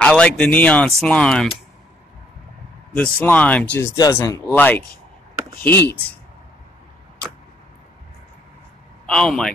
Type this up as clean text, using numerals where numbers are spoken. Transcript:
I like the neon slime. The slime just doesn't like heat. Oh my